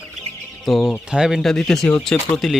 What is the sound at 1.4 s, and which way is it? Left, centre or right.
Speech, centre.